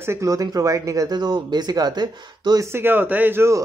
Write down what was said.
से clothing provide नहीं करते, तो बेसिक आते। तो इससे क्या होता है, जो